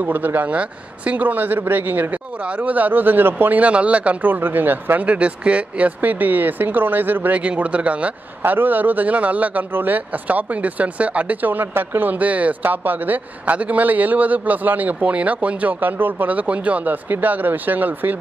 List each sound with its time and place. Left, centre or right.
0.0 s a man's voice: right
0.5 s speech: right
1.2 s a man's voice: right
2.4 s a man's voice: right
4.3 s speech: right
5.0 s a man's voice: right
7.4 s a man's voice: right
12.6 s a man's voice: right